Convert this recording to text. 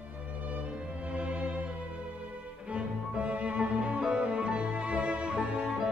(no speech)